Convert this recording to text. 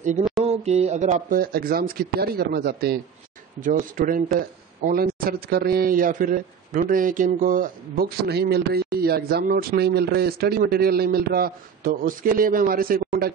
इग्नू की अगर आप एग्ज़ाम्स की तैयारी करना चाहते हैं, जो student online search कर रहे हैं या फिर ढूंढ रहे हैं कि इनको बुक्स नहीं मिल रही या एग्ज़ाम नोट्स नहीं मिल रहे, स्टडी मटेरियल नहीं मिल रहा, तो उसके लिए भी हमारे से कॉन्टैक्ट।